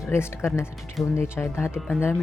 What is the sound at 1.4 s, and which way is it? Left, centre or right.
Speech, left.